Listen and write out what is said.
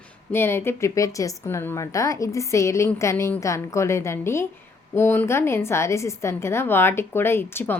నేనైతే ప్రిపేర్ చేసుకున్నాను అనమాట. ఇది సేలింగ్ అని ఇంకా అనుకోలేదండి. ఓన్గా నేను శారీస్ ఇస్తాను కదా, వాటికి కూడా ఇచ్చి.